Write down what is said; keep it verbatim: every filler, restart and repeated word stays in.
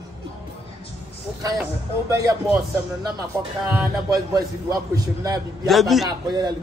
Woka yɛ ho wobɛyɛ bɔɔl sɛm no na makɔka na boys boys bi wakɔhyɛ mu na biribi aba na akɔyɛ.